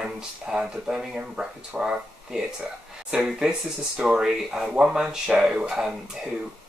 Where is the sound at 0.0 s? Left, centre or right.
Centre.